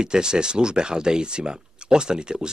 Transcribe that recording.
Se službe Haldejcima, ostanite u